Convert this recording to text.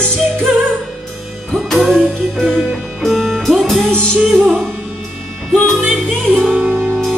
しくここへ来て私を褒めてよ。